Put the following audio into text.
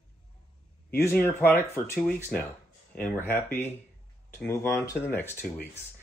Using your product for 2 weeks now, and we're happy to move on to the next 2 weeks.